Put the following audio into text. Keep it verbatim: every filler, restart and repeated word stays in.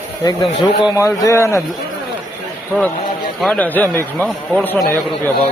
એકદમ સૂકો માલ છે અને થોડોક ફાડા છે મિક્સમાં. સોળસો ને એક રૂપિયા ભાવ.